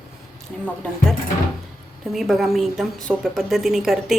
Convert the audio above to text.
आणि मग नंतर तुम्ही बघा, मी एकदम सोप्या पद्धतीने करते.